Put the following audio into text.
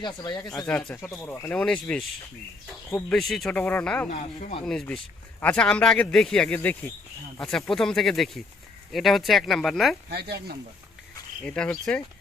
আছে ভাই, এক আচ্ছা। ছোট বড় আছে। মানে 19-20, খুব বেশি ছোট বড় না, না, সমান। 19-20। আচ্ছা, আমরা আগে দেখি। আচ্ছা, প্রথম থেকে দেখি। এটা হচ্ছে এক নাম্বার না? হ্যাঁ, এটা এক নাম্বার। এটা হচ্ছে।